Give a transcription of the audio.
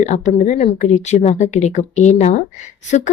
அப்படின்றது நமக்கு நிச்சயமாக கிடைக்கும். ஏன்னா சுக்க